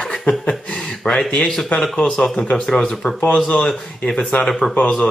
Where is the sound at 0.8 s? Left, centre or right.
Centre.